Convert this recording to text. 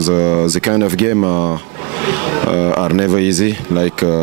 The kind of game are never easy. Like.